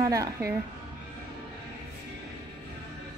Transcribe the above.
Not out here.